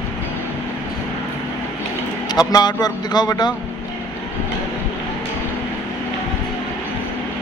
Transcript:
अपना art work दिखाओ बेटा।